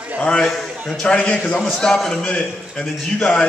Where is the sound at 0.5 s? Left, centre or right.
Centre.